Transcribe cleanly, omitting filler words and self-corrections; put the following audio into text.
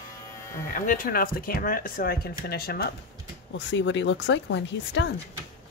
All right, I'm going to turn off the camera so I can finish him up. We'll see what he looks like when he's done.